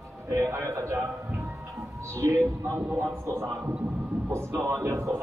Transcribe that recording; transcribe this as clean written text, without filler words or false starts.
彩香ちゃん、重篤人さん、細川康人さん。